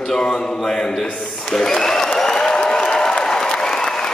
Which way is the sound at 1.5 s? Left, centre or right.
Centre.